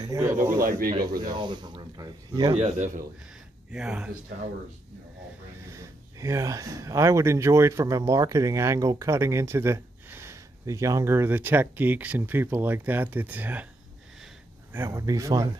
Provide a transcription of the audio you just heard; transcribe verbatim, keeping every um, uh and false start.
Yeah, no, we like being over there. Yeah, all different room types. Yeah. Oh, yeah, definitely. Yeah. This tower is, you know, all brand new rooms. Yeah. I would enjoy it from a marketing angle, cutting into the, the younger, the tech geeks and people like that. That, uh, that would be fun.